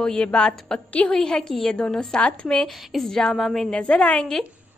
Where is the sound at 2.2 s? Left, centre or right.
Left.